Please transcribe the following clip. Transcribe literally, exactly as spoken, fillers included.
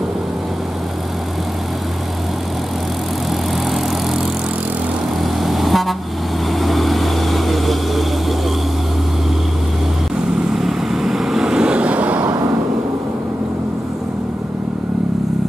(no speech)